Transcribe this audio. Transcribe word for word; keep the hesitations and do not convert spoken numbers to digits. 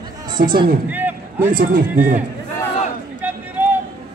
Six hundred. नहीं, Sydney, Gujarat.